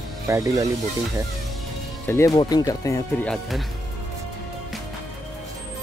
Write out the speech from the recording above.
Pedal वाली boating है। चलिए बोटिंग करते हैं फिर आज।